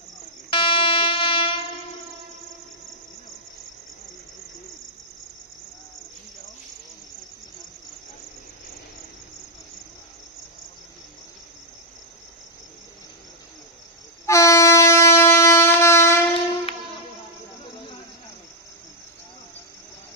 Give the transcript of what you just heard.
(no speech)